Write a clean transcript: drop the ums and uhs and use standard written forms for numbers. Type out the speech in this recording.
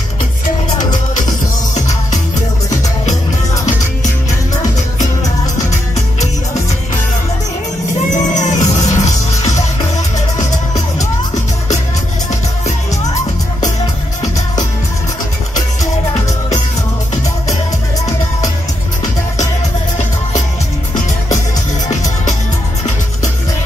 Instead I wrote a song. I feel much better now. And my girls around, we all sing along. Let me hear you sing. Instead I wrote a song.